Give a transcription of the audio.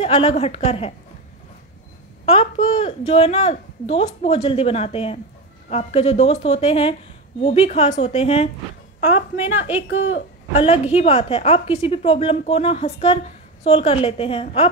अलग हटकर है। आप जो है ना दोस्त बहुत जल्दी बनाते हैं, आपके जो दोस्त होते हैं वो भी खास होते हैं। आप में ना एक अलग ही बात है, आप किसी भी प्रॉब्लम को ना हंसकर सोल्व कर लेते हैं। आप।